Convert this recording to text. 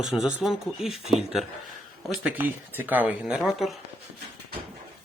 Заслонку і фільтр. Ось такий цікавий генератор.